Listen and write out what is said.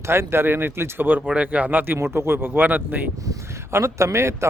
થાય ને ત્યારે એને એટલી જ ખબર પડે કે આનાથી મોટો કોઈ ભગવાન જ નહીં. અને તમે.